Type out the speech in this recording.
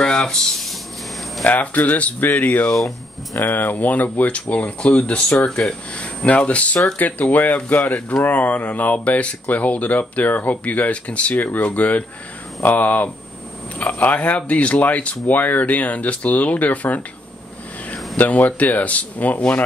Photographs after this video, one of which will include the circuit. Now the circuit, the way I've got it drawn, and I'll basically hold it up there, I hope you guys can see it real good. I have these lights wired in just a little different than what this. When